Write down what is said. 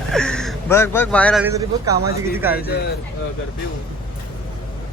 बघ बघ, बाहेर आली तरी बघ कामाची किती काळजी. घर पे हूँ.